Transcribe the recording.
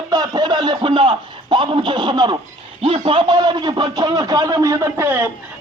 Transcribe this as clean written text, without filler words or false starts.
తేడా లేకుండా పాపం చేస్తున్నారు. ఈ పాపాలకి ప్రత్యేక కారణం ఏదంటే